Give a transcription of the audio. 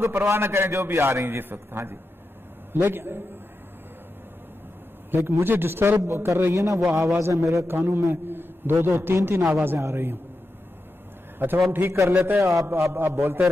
तो परवाह ना करें जो भी आ रही हैं जिस वक्त। हाँ जी। लेकिन मुझे डिस्टर्ब कर रही है ना वो आवाज़ें, मेरे कानों में दो दो तीन तीन आवाज़ें आ रही हैं। अच्छा, हम ठीक कर लेते हैं, आप बोलते।